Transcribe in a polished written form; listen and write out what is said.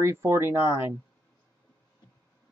349.